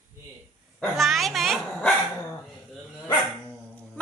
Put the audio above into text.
นี่ ร้ายไหม นี่เดินเลย